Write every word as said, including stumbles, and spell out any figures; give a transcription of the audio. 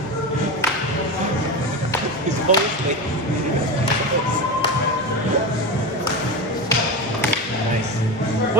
He's always late. Nice.